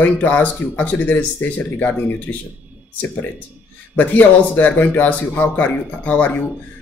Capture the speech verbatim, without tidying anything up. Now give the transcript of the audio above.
Going to ask you, actually there is a station regarding nutrition, separate. But here also they are going to ask you, how are you, how are you?